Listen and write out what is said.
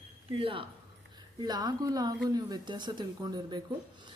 ಳ, ಳಾಗು ಲಾಗು ನೀವು ವ್ಯತ್ಯಾಸ ತಿಳ್ಕೊಂಡಿರಬೇಕು.